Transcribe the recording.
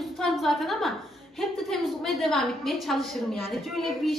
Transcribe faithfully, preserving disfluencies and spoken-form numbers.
Tutarım zaten ama hep de temiz tutmaya devam etmeye çalışırım yani. Hiç öyle bir